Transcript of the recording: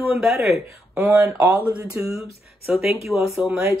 Doing better on all of the tubes. So thank you all so much.